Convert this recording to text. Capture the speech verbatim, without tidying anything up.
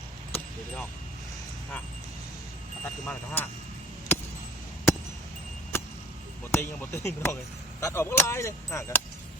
เดี๋ยวพี่น้อง ฮะ ตัดขึ้นมาแล้วก็ห้า บตีงบตีงพี่น้องเลยตัดออกก็ลายเลยห่างกัน